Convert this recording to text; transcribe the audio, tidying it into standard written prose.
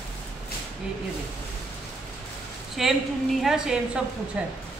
ये देखो, सेम चुन्नी है, सेम सब कुछ है।